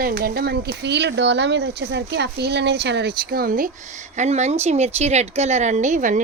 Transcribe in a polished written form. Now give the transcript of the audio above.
ఏంటంటే మనకి ఫీల్ డోలా మీద వచ్చేసరికి ఆ ఫీల్ అనేది చాలా రిచ్గా ఉంది. అండ్ మంచి మిర్చి రెడ్ కలర్ అండి. ఇవన్నీ.